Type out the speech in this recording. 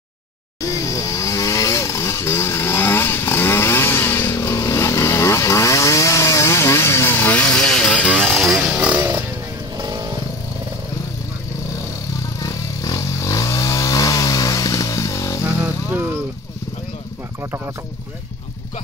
Aduh. Mak klothok-klothok.